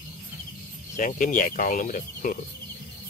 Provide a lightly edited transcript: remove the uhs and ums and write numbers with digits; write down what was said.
Sáng kiếm vài con nữa mới được.